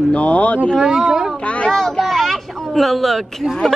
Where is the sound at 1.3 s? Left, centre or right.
Left.